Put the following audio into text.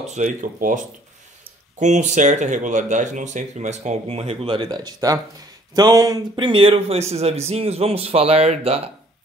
Aí que eu posto com certa regularidade, não sempre, mas com alguma regularidade, tá? Então, primeiro, esses avisinhos, vamos falar da